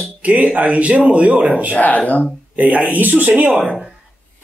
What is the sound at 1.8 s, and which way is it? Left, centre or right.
Speech, left.